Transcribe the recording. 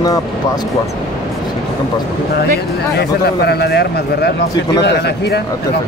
Una Pascua. Sí, creo que en Pascua. Esa es para la de armas, ¿verdad? Sí, con para la gira. ATF.